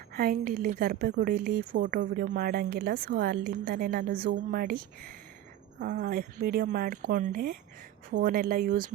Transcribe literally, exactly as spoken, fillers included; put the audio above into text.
And ಇಲ್ಲಿ ಗರ್ಭಗುಡಿಲಿ photo video ಮಾಡೋಂಗಿಲ್ಲ. So ಅಲ್ಲಿಂದನೇ ನಾನು ಝೂಮ್ ಮಾಡಿ ವಿಡಿಯೋ ಮಾಡಿಕೊಂಡೆ. ಫೋನೆಲ್ಲ ಯೂಸ್.